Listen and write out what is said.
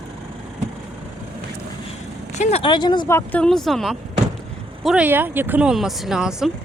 Şimdi aracınız baktığımız zaman buraya yakın olması lazım.